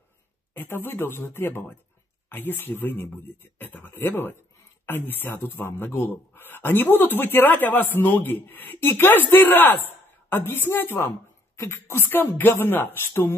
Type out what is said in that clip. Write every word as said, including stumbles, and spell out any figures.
Это вы должны требовать. А если вы не будете этого требовать, они сядут вам на голову. Они будут вытирать о вас ноги. И каждый раз объяснять вам, как кускам говна, что